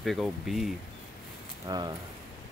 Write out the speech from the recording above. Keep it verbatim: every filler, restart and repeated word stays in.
Big old bee. Uh,